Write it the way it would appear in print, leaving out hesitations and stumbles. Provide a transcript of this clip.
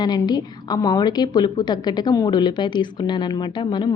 ఆ మామిడికాయ పులుపు తగ్గట్టుగా 3 ఉల్లిపాయ తీసుకున్నాను అనమాట. మనం.